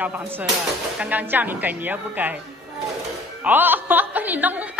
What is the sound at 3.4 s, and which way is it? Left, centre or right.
Music, centre.